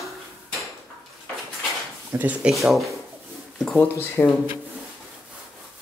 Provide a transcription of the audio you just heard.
Het is echt al een groot verschil.